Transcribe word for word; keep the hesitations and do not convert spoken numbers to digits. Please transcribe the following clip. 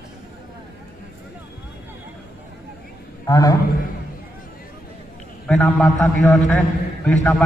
Hello, बेनाम बादशाह की ओर से बीस नंबर।